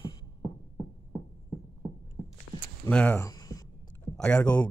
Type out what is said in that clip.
Now, I gotta go